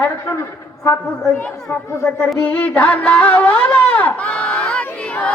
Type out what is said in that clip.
সাপ ডানাওয়ালা।